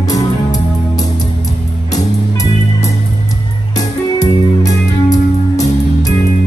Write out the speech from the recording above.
(no speech)